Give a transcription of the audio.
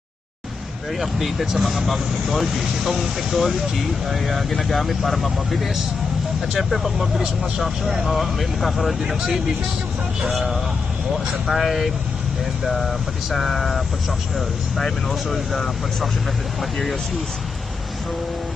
Very updated sa mga bagong technologies. Itong technology ay ginagamit para mapabilis. At syempre, pag mabilis yung construction, may magkakaroon din ng savings sa time and pati sa construction, sa time and also the construction method materials used. So,